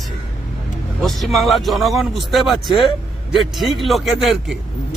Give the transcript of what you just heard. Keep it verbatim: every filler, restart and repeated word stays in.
পশ্চিমবাংলার জনগণ বুঝতে পারছে যে ঠিক লোকেদেরকে।